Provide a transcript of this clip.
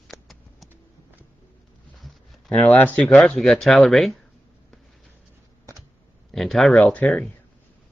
And our last two cards, we got Tyler Bey and Tyrell Terry.